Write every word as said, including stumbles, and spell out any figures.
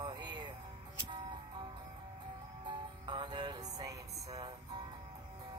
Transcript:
Here under the same sun.